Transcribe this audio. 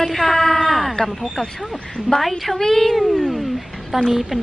สดีค่ะ กลับมาพบกับช่องไบทวิน ตอนนี้เป็น